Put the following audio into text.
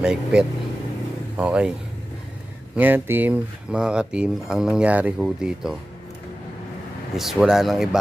Mahigpit. Okay. Ngayon team, mga ka-team, ang nangyari ho dito is wala nang iba.